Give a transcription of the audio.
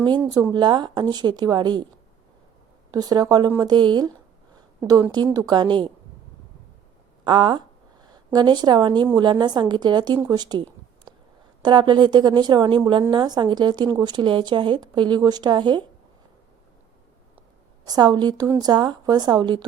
जमीन, जुमला आणि शेतीवाडी. दुसऱ्या कॉलममध्ये येईल दोन तीन दुकाने. आ. गणेशरावांनी मुलांना सांगितलेल्या तीन गोष्टी. तर आपल्याला इथे गणेशरावांनी मुलांना सांगितलेल्या तीन गोष्टी लिहायच्या आहेत. पहिली गोष्ट आहे, सावलीतून जा व सावलीतून.